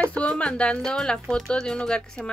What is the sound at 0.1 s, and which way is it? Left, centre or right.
Speech, centre.